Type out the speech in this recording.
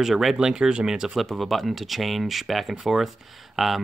Or red blinkers. I mean, it's a flip of a button to change back and forth.